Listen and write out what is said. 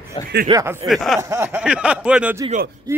Gracias. Bueno, chicos.